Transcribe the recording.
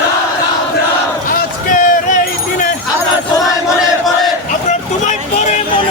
আজকের এই দিনে আপনার তোমায় মনে পড়ে, আপনার তোমায় পরে মনে।